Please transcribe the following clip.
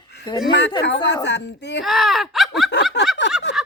เกิดมาเขาว่าสันติ